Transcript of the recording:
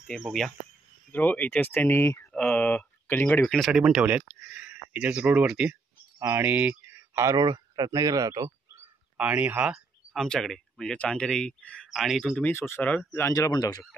ते बघूया. मित्रो, इथेच त्यांनी कलिंगड विकण्यासाठी पण ठेवले आहेत इथेच रोडवरती. आणि हा रोड रत्नागिरीला जातो आणि हा आमच्याकडे म्हणजे चांदेरी, आणि इथून तुम्ही सरळ लांजाला पण जाऊ शकता.